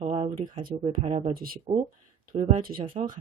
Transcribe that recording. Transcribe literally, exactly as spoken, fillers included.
저와 우리 가족을 바라봐 주시고 돌봐주셔서.